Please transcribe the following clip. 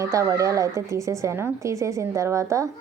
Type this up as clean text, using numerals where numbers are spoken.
మిగతా వడియాలు అయితే తీసేసాను. తీసేసిన తర్వాత.